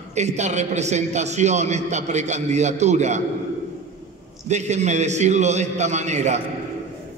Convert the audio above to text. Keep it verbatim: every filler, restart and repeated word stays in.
Esta representación, esta precandidatura, déjenme decirlo de esta manera.